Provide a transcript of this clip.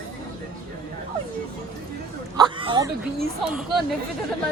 Abi, bir insan bu kadar nefret edemez.